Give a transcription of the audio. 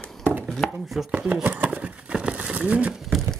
Там еще что-то есть. И